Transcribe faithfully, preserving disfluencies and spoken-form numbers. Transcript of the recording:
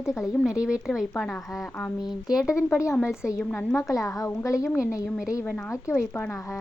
நிறைவேற்றி வைப்பானாக. ஆமீன். கேட்டதின்படி அமல் செய்யும் நன்மக்களாக உங்களையும் என்னையும் இறைவன் ஆக்கி வைப்பானாக.